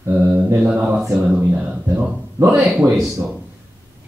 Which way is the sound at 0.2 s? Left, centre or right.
Centre.